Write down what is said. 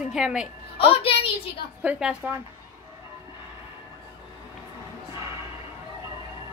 Can't make. Oh, damn you, Chica. Put it back on.